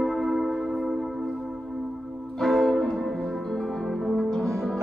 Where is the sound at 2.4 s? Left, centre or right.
Centre.